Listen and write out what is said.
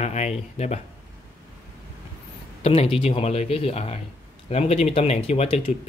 RI ได้ปะ ตำแหน่งจริงๆของมันเลยก็คือ RI แล้วมันก็จะมีตำแหน่งที่วัดจากจุด